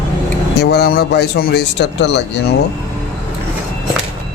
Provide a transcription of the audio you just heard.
এবার আমরা 22 ওহম রেজিস্টারটা লাগিয়ে নেব।